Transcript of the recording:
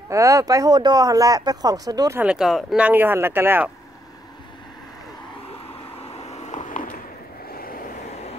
เออ ไปโฮดอหั้นแหละ ไปของสะดุดหั้นแหละ ก็นั่งอยู่หั้นแหละก็แล้ว